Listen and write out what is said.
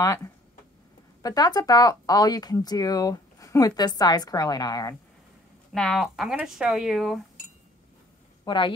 But that's about all you can do with this size curling iron. Now, I'm going to show you what I